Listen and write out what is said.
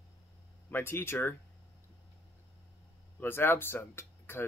My teacher was absent.